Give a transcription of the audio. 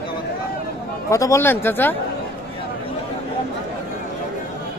কত বললেন চাচা?